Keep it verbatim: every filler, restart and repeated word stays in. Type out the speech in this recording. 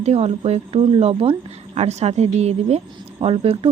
অল্প একটু লবণ আর সাথে দিয়ে দিবে অল্প একটু।